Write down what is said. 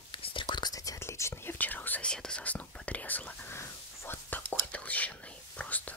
Стригут, кстати, отлично. Я вчера у соседа сосну подрезала. Вот такой толщины. Просто.